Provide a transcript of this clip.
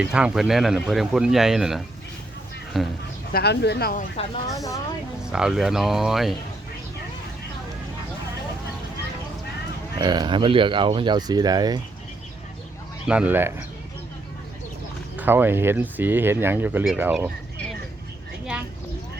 ทางเพิ่นแน่นั่นน่ะเพิ่นยังพุ่นใหญ่นั่นน่ะ สาวเหลือน้อยสาวน้อยน้อย สาวเหลือน้อย เออให้มันเลือกเอามันจะเอาสีใดนั่นแหละ เขาให้เห็นสีเห็นหยังอยู่ก็เลือกเอา ยัง